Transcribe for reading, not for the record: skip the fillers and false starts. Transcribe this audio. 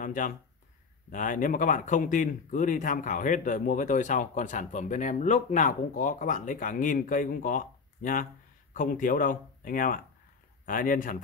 500. Đấy, nếu mà các bạn không tin cứ đi tham khảo hết rồi mua với tôi sau. Còn sản phẩm bên em lúc nào cũng có, các bạn lấy cả nghìn cây cũng có nha, không thiếu đâu anh em ạ. Đấy, nên sản